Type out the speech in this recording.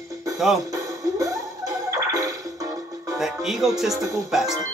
Go. That egotistical bastard.